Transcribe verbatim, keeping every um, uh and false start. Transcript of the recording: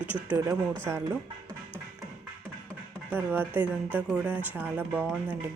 చుట్టూరా మూడు సార్లు. తర్వాత ఇదంతా కూడా చాలా బాగుందండి.